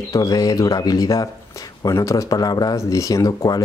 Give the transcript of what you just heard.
De durabilidad, o en otras palabras, diciendo cuál